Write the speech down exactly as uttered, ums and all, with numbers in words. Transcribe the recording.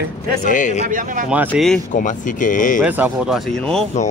Eso, eh. ¿Cómo así? ¿Cómo así que es? Esa foto así, ¿no? No.